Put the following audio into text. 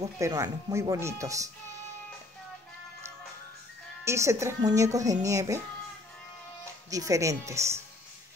Peruanos, muy bonitos. Hice tres muñecos de nieve diferentes.